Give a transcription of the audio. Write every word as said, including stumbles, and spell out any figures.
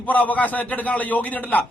അവകാശം ഏറ്റെടുക്കാനുള്ള യോഗ്യത ഉണ്ടല്ല.